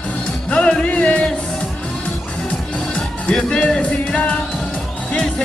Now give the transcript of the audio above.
No lo olvides. Y ustedes decidirán quién se